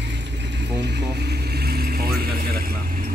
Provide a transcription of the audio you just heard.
Boom को hold करके रखना।